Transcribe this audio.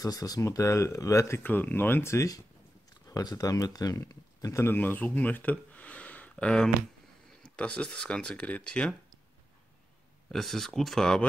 Das ist das Modell Vertical 90, falls ihr da mit dem Internet mal suchen möchtet. Das ist das ganze Gerät hier. Es ist gut verarbeitet.